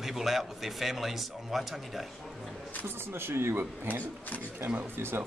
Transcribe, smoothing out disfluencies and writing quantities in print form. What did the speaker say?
People out with their families on Waitangi Day. Was this an issue you were handed when you came up with yourself?